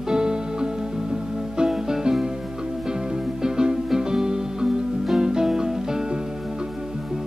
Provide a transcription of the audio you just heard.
(no speech)